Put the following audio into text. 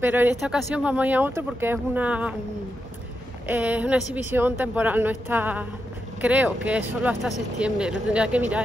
Pero en esta ocasión vamos a ir a otro porque es una exhibición temporal, no está, creo que es solo hasta septiembre, lo tendría que mirar.